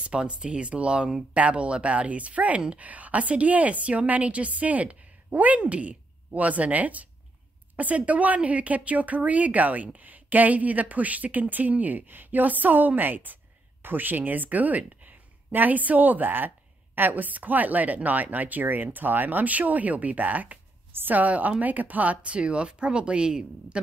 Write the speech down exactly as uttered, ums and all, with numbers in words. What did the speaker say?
Response to his long babble about his friend, I said, yes, your manager said. Wendy, wasn't it? I said, the one who kept your career going, gave you the push to continue, your soulmate. Pushing is good. Now, he saw that. It was quite late at night, Nigerian time. I'm sure he'll be back. So I'll make a part two of probably the